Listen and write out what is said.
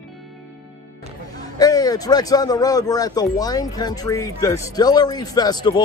Hey, it's Rex on the road. We're at the Wine Country Distillery Festival.